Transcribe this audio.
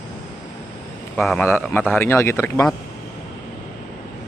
Wah, mataharinya lagi terik banget.